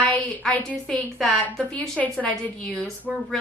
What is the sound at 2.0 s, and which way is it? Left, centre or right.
Speech, left.